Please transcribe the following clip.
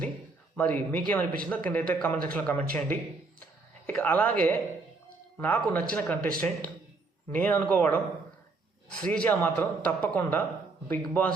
మరి మీకేమనిపించిందో కింద అయితే కామెంట్ సెక్షన్లో కామెంట్ చేయండి. ఇక అలాగే నాకు నచ్చిన కంటెస్టెంట్ నేను అనుకోవడం శ్రీజ మాత్రం తప్పకుండా బిగ్ బాస్.